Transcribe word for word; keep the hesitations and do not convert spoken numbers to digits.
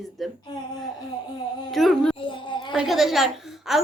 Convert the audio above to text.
Çizdim. Dur. Arkadaşlar.